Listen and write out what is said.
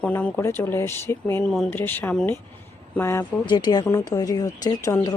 প্রণাম করে চলে এসেছি মেন মন্দিরের সামনে মায়াপুর, যেটি এখনো তৈরি হচ্ছে। চন্দ্র।